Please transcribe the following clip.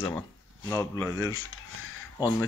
Zaman nalburlar verir. Onunla.